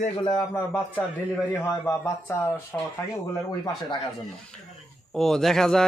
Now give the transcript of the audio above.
যেগুলো আপনার বাচ্চার ডেলিভারি হয় বা বাচ্চা সহ থাকে, ওগুলোর ওই পাশে রাখার জন্য। ও, দেখা যায়।